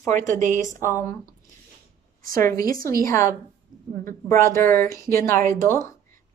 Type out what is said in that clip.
For today's service, we have Brother Leonardo.